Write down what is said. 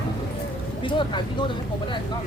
พี่โทษถ่ายพี่โทษนะครับผมไม่ได้กล้อง